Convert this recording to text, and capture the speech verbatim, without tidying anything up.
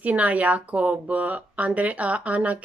Cristina Iacob, Andre, Ana.